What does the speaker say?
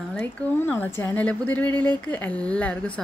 അസ്സലാമലൈക്കും. നമ്മളെ ചാനലിലെ പുതിയൊരു വീഡിയോയിലേക്ക് എല്ലാവർക്കും.